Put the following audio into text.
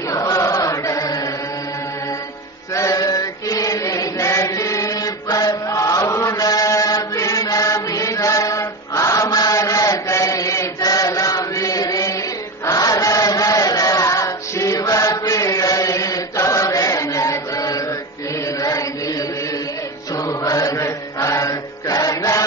ஓட செக்கிலி நெளிப்ப அவுண பிணமித அமர கைதலம் விரி அரஹர சிவபிழை தொரன கிரகிரி சுவர் அக்கண.